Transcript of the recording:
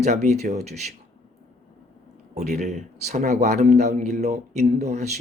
잡이 되어 주시고 우리를 선하고 아름다운 길로 인도하시고.